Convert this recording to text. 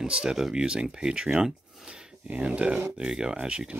instead of using Patreon. And there you go. As you can